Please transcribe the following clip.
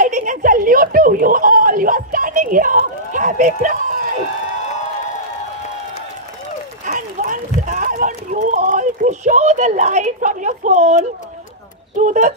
And salute to you all. You are standing here. Happy Pride! And once I want you all to show the light from your phone to the